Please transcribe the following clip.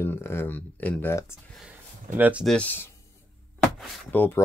In that, and that's this bulb.